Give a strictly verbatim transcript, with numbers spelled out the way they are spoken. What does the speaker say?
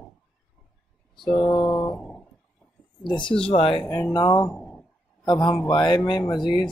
So this is y, and now अब हम y में मज़ीद।